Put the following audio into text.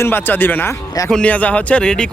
বাচ্চা দিবে না, এখন নিয়ে যাওয়া হচ্ছে রেডি।